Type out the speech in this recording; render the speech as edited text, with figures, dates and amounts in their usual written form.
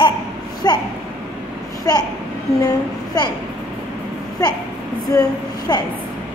E, F, F, N, fan, F, Z, fez.